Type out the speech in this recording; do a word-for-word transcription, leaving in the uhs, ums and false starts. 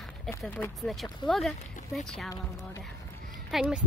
Это будет значок влога, начало влога. Тань, мы